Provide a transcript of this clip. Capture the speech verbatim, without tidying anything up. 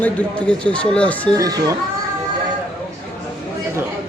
অনেক দূর থেকে চলে আসছে।